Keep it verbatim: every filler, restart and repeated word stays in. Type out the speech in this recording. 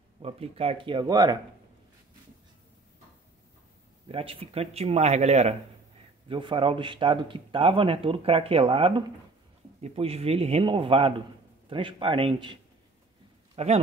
Vou aplicar aqui agora. Gratificante demais, galera. Ver o farol do estado que tava, né? Todo craquelado. Depois ver ele renovado, transparente. Tá vendo?